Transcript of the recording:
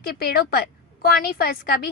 के पेड़ों पर कॉनिफर्स का भी